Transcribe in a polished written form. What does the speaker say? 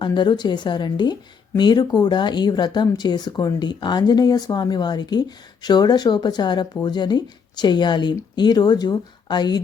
అందరూ చేశారండి. మీరు కూడా ఈ వ్రతం చేసుకోండి. ఆంజనేయ స్వామి వారికి షోడశోపచార పూజని చెయ్యాలి. ఈరోజు 5.